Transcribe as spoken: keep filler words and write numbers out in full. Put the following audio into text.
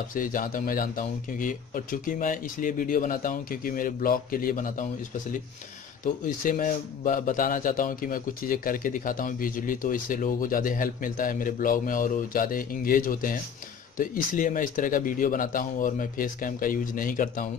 से जहाँ तक मैं जानता हूँ, क्योंकि और चूँकि मैं इसलिए वीडियो बनाता हूँ क्योंकि मेरे ब्लॉग के लिए बनाता हूँ स्पेशली, तो इससे मैं बताना चाहता हूँ कि मैं कुछ चीज़ें करके दिखाता हूँ विजुअली, तो इससे लोगों को ज़्यादा हेल्प मिलता है मेरे ब्लॉग में और वो ज़्यादा इंगेज होते हैं। तो इसलिए मैं इस तरह का वीडियो बनाता हूँ और मैं फेस कैम का यूज नहीं करता हूँ।